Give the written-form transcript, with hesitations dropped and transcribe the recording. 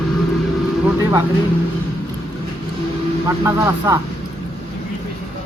रोटी, भाकरी, मटणाचा रस्सा.